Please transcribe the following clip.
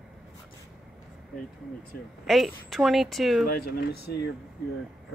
8:22. 8:22. Elijah, let me see your.